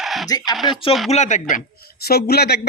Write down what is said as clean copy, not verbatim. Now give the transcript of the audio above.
যে আপনার চোখগুলা দেখবেন, চোখগুলা দেখবেন।